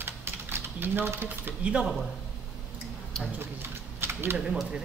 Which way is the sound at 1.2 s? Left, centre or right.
Right.